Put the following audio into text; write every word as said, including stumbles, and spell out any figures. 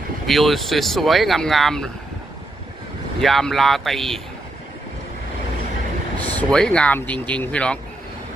วิวสวยๆ งามๆ ยามลาตรี สวยงามจริง ๆ พี่น้อง